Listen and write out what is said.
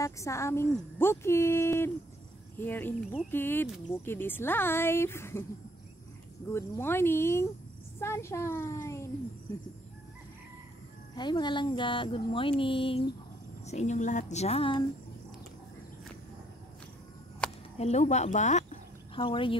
Sa aming bukid. Here in Bukid, Bukid is life. Good morning, sunshine. Hi mga langga, good morning sa inyong lahat dyan. Hello Baba, how are you?